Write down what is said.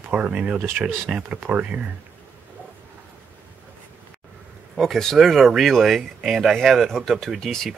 Apart. Maybe I'll just try to snap it apart here. Okay, so there's our relay, and I have it hooked up to a DC